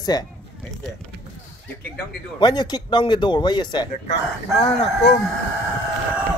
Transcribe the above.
Say? You kick down the door. When you kick down the door, what you say? The cocky man come.